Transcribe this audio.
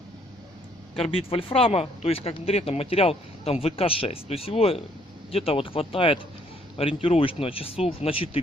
Карбид вольфрама, то есть конкретно материал там ВК-6. То есть его где-то вот хватает ориентировочно часов на 4.